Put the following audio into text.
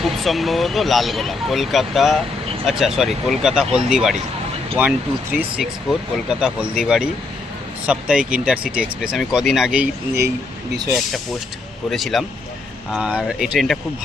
খুব সম্ভবত লালগোলা, কলকাতা, আচ্ছা সরি, কলকাতা হলদিবাড়ি 12364 কলকাতা হলদিবাড়ি সাপ্তাহিক ইন্টারসিটি এক্সপ্রেস। আমি কদিন আগেই এই বিষয়ে একটা পোস্ট করেছিলাম। আর এই ট্রেনটা খুব